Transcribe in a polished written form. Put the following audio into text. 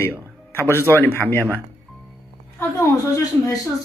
有，他不是坐在你旁边吗？他跟我说就是没事。